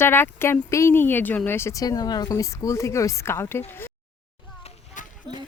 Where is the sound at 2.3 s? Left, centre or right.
Left.